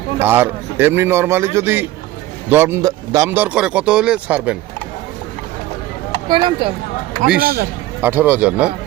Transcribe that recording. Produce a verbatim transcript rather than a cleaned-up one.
আর এমনি নর্মালি যদি দর দাম দর করে কত হলে ছাড়বেন? কইলাম তো। বিশ, আঠারো হাজার না?